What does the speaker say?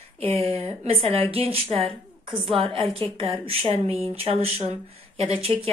Mesela gençler, kızlar, erkekler üşenmeyin, çalışın ya da çek.